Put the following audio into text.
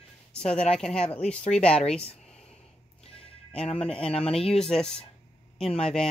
so that I can have at least 3 batteries. And I'm gonna use this in my van.